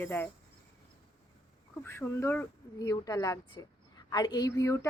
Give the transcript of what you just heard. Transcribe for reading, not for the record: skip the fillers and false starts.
দেয়। খুব সুন্দর ভিউটা লাগছে। আর এই ভিউটা।